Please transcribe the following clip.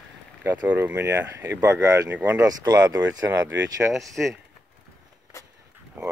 Который у меня и багажник. Он раскладывается на две части.